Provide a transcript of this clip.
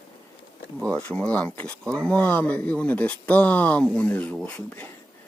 Бачимо рамки з кормами, і вони десь там унизу собі.